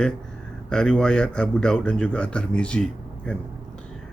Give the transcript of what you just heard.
Riwayat Abu Daud dan juga At-Tirmizi kan.